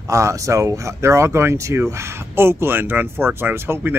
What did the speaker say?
So they're all going to Oakland, unfortunately. I was hoping